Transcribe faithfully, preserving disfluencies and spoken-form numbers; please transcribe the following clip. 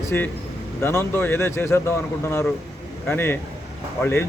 చేసి ధనంతో ఏదో చేసేద్దాం అనుకుంటున్నారు, కానీ వాళ్ళు ఏం.